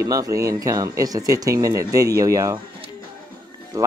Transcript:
Monthly income. It's a 15-minute video, y'all.